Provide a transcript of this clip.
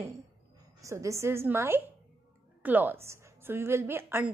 So this is my clause. So you will be